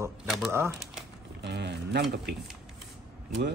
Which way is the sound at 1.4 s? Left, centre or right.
Right.